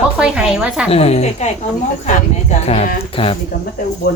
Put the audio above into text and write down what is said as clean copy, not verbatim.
บ่ค่อยให้ว่าซั่น เออ ใกล้ๆก็มองข้ามแม่จ้ะ ครับครับ นี่ก็มาแต่อุบล